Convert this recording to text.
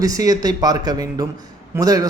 விஷயத்தை பார்க்க வேண்டும். முதல்.